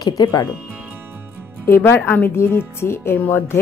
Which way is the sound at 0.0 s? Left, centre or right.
Left.